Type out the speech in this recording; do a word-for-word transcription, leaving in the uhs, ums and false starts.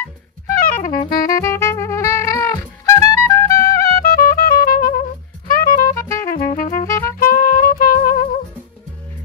(no speech)